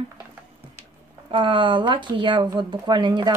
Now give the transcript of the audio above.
Лаки я вот буквально недавно.